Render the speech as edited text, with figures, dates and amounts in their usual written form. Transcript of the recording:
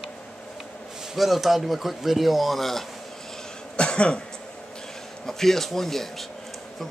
But I thought I'd do a quick video on my PS1 games. Put